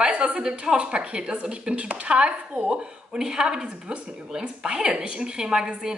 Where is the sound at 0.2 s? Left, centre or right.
Right.